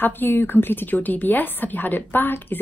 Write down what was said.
Have you completed your DBS? Have you had it back? Is